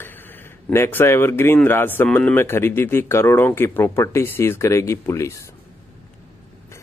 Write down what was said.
Nexa evergreen Rajsamand में खरीदी थी करोड़ों की प्रॉपर्टी, सीज करेगी पुलिस।